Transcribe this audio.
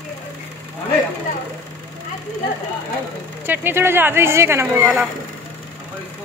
चटनी थोड़ा ज़्यादा दीजिएगा ना वो वाला।